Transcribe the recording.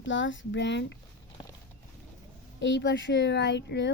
Plus brand. এই পাশে right.